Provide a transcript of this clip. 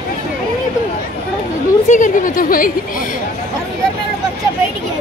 अरे नहीं, तुम थोड़ा दूर से करके बताओ भाई। और उधर मेरा बच्चा बैठ गया।